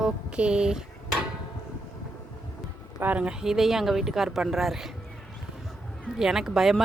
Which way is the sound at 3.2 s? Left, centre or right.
Centre.